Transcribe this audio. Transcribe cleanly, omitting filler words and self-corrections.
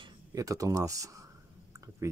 Этот у нас, как видите,